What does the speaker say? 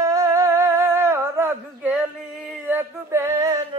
હરખ ગેલી એક બેન.